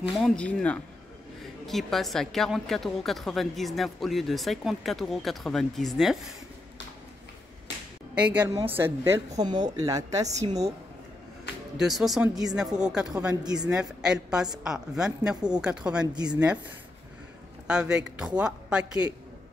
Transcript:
Mondine qui passe à 44,99 € au lieu de 54,99 €. Également cette belle promo, la Tassimo de 79,99 €, elle passe à 29,99 € avec 3 paquets.